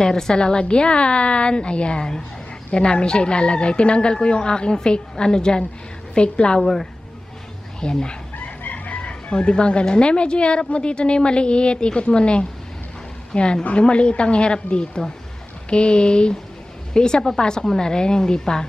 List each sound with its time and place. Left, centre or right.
0.0 s speech: centre
6.6 s speech: centre
7.8 s speech: centre
8.4 s a woman's voice: left; by 18.7 s centre